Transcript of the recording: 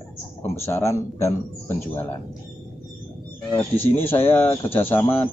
pembesaran dan penjualan. Di sini saya kerjasama.